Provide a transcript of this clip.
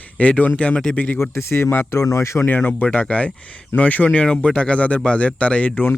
এই ড্রোন ক্যামেরাটি বিক্রি করতেছি মাত্র 999 টাকায়। 999 টাকা যাদের বাজেট, তারা এই ড্রোন।